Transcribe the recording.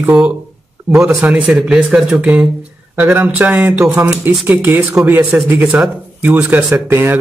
को बहुत आसानी से रिप्लेस कर चुके हैं। अगर हम चाहें तो हम इसके केस को भी SSD के साथ यूज़ कर सकते हैं।